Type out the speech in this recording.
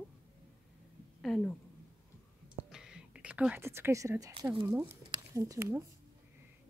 1 euro. كتلقاو حتى التقيشرات حتى هما، هانتوما.